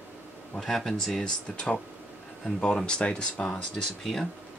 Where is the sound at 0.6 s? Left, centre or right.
Centre.